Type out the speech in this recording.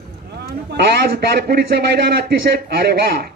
आज दारपुडीचं मैदान अतिशय, अरे वा.